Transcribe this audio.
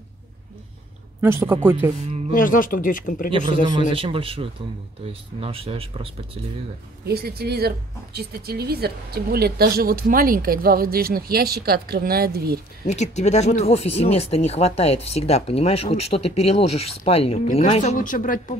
Ну что, какой ты? Я же знал, что к девочкам придешь. Я просто думаю, зачем большую тумбу? То есть наш я же просто под телевизор. Если телевизор, чисто телевизор, тем более даже вот в маленькой два выдвижных ящика, открывная дверь. Никит, тебе даже вот в офисе места не хватает всегда, понимаешь? Хоть что-то переложишь в спальню, понимаешь? Мне кажется, лучше брать.